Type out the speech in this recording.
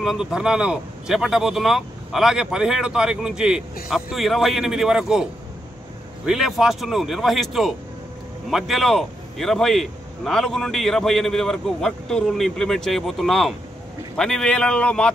నందు ధర్నాను చేపట్టబోతున్నాం. అలాగే 17వ తారీఖు నుంచి అప్ టు 28 వరకు రిలే ఫాస్ట్ను నిర్వహిస్తూ మధ్యలో 24 నుండి 28 వరకు వర్క్ టు రూల్ని ఇంప్లిమెంట్ చేయబోతున్నాం. పని వేళల్లో.